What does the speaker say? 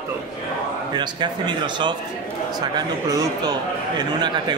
De las que hace Microsoft sacando un producto en una categoría.